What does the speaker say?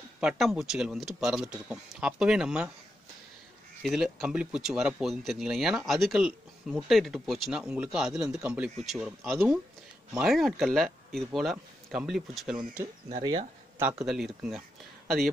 பட்டாம்பூச்சிகள் வந்துட்டு பறந்துட்டு இருக்கும். அப்போவே நம்ம இதில் கம்பளி பூச்சி வரப்போகுதுன்னு தெரிஞ்சுக்கலாம். ஏன்னா அதுக்கள் முட்டையிட்டுட்டு போச்சுன்னா உங்களுக்கு அதுலேருந்து கம்பளி பூச்சி வரும். அதுவும் மழை நாட்களில் இது போல் கம்பளி பூச்சிகள் வந்துட்டு நிறையா தாக்குதல் இருக்குங்க. அது.